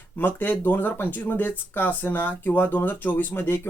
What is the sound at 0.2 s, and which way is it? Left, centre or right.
Speech, left.